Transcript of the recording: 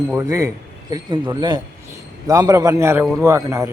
போது திருச்செந்தூரில் தாமிரபரணியாரை உருவாக்கினார்.